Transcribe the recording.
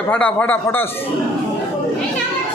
ফাটা ফাটা ফটাস।